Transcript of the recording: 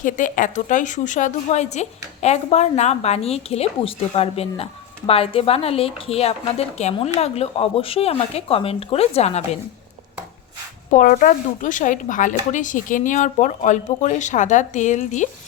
খেতে এতটাই সুস্বাদু হয় যে একবার না বানিয়ে খেলে বুঝতে পারবেন না। বাড়িতে বানালে খেয়ে আপনাদের কেমন লাগলো অবশ্যই আমাকে কমেন্ট করে জানাবেন। পরোটার দুটো সাইড ভালো করে সেঁকে নেওয়ার পর অল্প করে সাদা তেল দিয়ে।